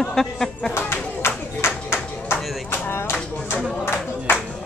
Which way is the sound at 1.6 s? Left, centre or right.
Left.